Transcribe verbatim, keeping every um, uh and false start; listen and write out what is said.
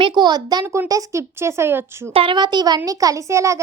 మీకు వద్దనుకుంటే స్కిప్ చేసేయొచ్చు. తర్వాత ఇవన్నీ కలిసేలాగా.